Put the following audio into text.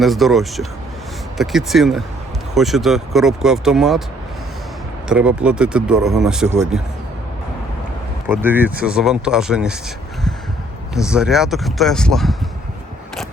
Не з дорожчих. Такі ціни. Хочете коробку автомат, треба платити дорого на сьогодні. Подивіться, завантаженість зарядок Тесла.